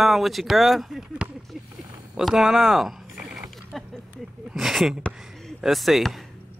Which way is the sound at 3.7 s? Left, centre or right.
Centre.